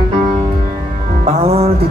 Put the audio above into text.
Aloitit.